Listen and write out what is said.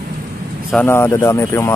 Sana dadami pa yung mga